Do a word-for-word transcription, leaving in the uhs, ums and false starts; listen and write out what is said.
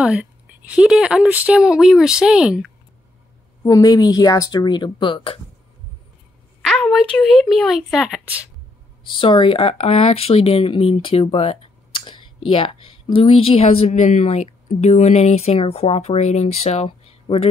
He didn't understand what we were saying. Well, maybe he has to read a book. Ow, why'd you hit me like that? Sorry, I, I actually didn't mean to, but yeah. Luigi hasn't been, like, doing anything or cooperating, so we're just